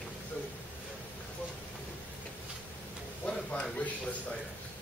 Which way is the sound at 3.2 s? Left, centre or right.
Centre.